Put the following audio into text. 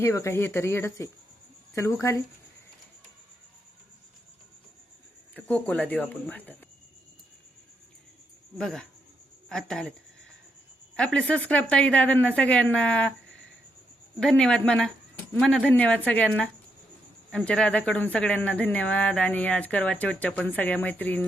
हे बघा, हे तर येडच आहे. चल हो खाली. कोकोला देऊ आपण भातात. बघा, आता आलेत आपले सबस्क्राईब. ताई दादांना सगळ्यांना धन्यवाद म्हणा, म्हणा धन्यवाद सगळ्यांना. आमच्या राधाकडून सगळ्यांना धन्यवाद. आणि आज करवा चौथच्या पण सगळ्या मैत्रिणी.